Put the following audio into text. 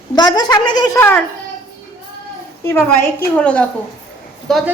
দরজার সামনে দিয়ে সর। এ বাবা, এ কি হলো দেখো, দরজা।